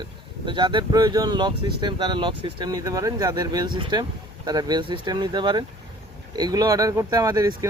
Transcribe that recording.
তো যাদের প্রয়োজন লক সিস্টেম তারা লক সিস্টেম নিতে পারেন, যাদের বেল সিস্টেম তারা বেল সিস্টেম নিতে পারেন। এগুলো অর্ডার করতে আমাদের স্ক্রিনে।